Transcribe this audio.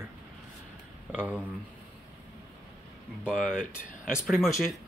But that's pretty much it.